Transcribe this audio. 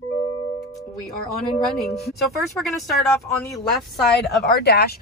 We are on and running. So first we're gonna start off on the left side of our dash.